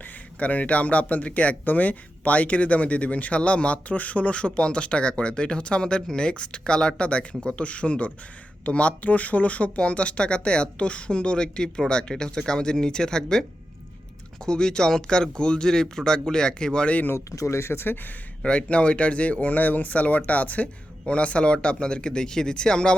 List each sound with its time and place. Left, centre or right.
0.3 s speech: left; by 13.4 s centre
14.4 s speech: centre
17.6 s speech: left
18.4 s speech: left
19.5 s speech: left